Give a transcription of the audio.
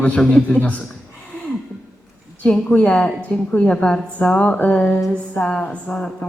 Wyciągnięty wniosek. Dziękuję, dziękuję bardzo za tą.